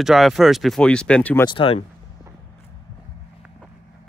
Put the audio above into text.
Dry first before you spend too much time.